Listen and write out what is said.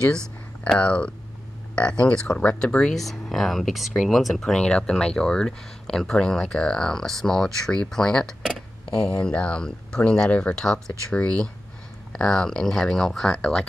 I think it's called Reptibreeze, big screen ones, and putting it up in my yard and putting like a small tree plant and putting that over top the tree, and having all kind of like